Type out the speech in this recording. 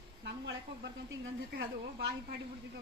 ನಮ್ಗೆ ಒಳಗೆ ಹೋಗಿ ಬರ್ತೀವಿ ಅಂತ ಹಿಂಗಂದಕ್ಕೆ ಅದು ಬಾಯಿ ಪಾಡಿ ಬಿಡ್ತಿತ್ತು.